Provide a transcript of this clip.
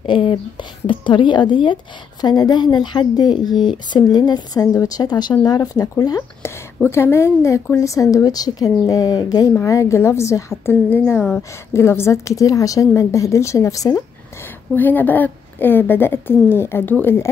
بالطريقة ديت، فندهنا لحد يقسم لنا السندوتشات عشان نعرف ناكلها. وكمان كل سندوتش كان جاي معاه gloves، حاطين لنا جلافزات كتير عشان ما نبهدلش نفسنا. وهنا بقى بدأت اني ادوق.